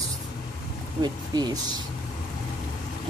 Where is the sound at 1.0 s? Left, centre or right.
Centre.